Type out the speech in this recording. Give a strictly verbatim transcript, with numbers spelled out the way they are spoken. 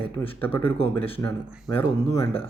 ഏറ്റവും ഇഷ്ടപ്പെട്ട ഒരു കോമ്പിനേഷനാണ്. വേറെ ഒന്നും വേണ്ട.